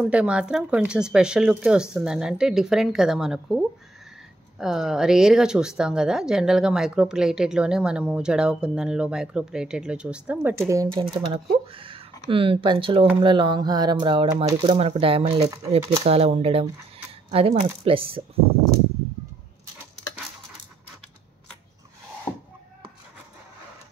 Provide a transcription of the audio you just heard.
ఉంటే మాత్రం కొంచెం స్పెషల్ లుక్కే వస్తుందండి. అంటే డిఫరెంట్ కదా, మనకు రేర్గా చూస్తాం కదా. జనరల్గా మైక్రోప్లేటెడ్లోనే మనము జడావు కుందన్లో మైక్రోప్లేటెడ్లో చూస్తాం. బట్ ఇదేంటంటే మనకు పంచలోహంలో లాంగ్ హారం రావడం, అది కూడా మనకు డైమండ్ రెప్లికాలో ఉండడం, అది మనకు ప్లస్.